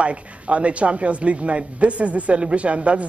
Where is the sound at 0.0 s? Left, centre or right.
Right.